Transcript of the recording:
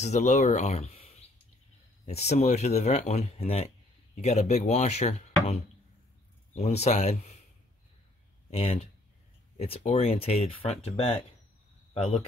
This is the lower arm. It's similar to the front one in that you got a big washer on one side and it's orientated front to back by looking.